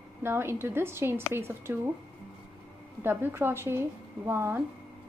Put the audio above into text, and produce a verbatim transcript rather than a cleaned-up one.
Now into this chain space of two, double crochet, one.